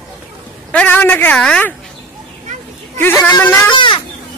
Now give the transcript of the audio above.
এই নামেন না কে? হ্যাঁ, কি নামেন না?